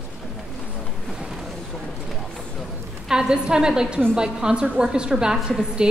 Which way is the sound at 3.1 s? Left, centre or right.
Centre.